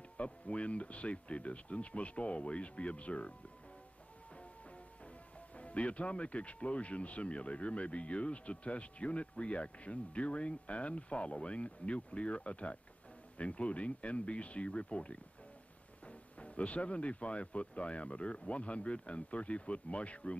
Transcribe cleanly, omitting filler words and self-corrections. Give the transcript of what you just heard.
Upwind safety distance must always be observed. The Atomic Explosion Simulator may be used to test unit reaction during and following nuclear attack, including NBC reporting. The 75-foot diameter, 130-foot mushroom